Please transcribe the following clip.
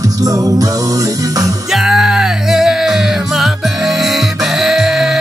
Slow rolling. Yeah, my baby.